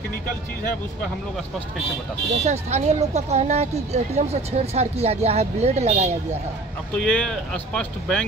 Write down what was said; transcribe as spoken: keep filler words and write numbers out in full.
Technical चीज़ है, उस पर हम लोग स्पष्ट कैसे बता सकते हैं। जैसे स्थानीय लोग का कहना है कि A T M से छेड़छाड़ किया गया है, ब्लेड लगाया गया है। अब तो ये स्पष्ट बैंक।